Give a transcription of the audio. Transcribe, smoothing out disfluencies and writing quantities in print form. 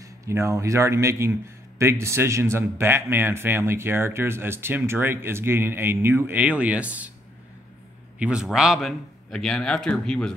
You know, he's already making big decisions on Batman family characters as Tim Drake is getting a new alias. He was Robin. Again, after he was